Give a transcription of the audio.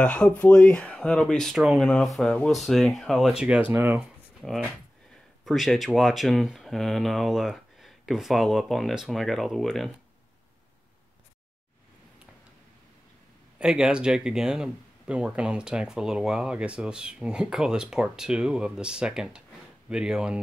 Hopefully that'll be strong enough. We'll see. I'll let you guys know. Appreciate you watching, and I'll give a follow-up on this when I got all the wood in. Hey guys, Jake again. I've been working on the tank for a little while. I guess I'll call this part two of the second video in